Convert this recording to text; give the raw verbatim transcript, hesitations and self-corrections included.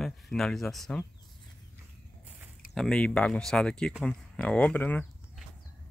Finalização. Tá meio bagunçado aqui, como é obra, né?